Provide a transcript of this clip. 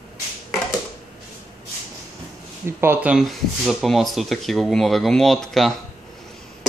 I potem za pomocą takiego gumowego młotka.